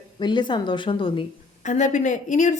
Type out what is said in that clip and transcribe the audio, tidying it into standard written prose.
വലിയ സന്തോഷം തോന്നി. എന്നാൽ പിന്നെ ഇനിയൊരു.